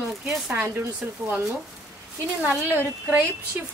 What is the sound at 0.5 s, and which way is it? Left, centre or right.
Speech, right.